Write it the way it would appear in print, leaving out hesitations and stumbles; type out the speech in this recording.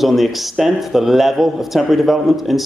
On the extent, the level of temporary development in